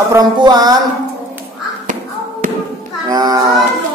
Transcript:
Perempuan. Nah.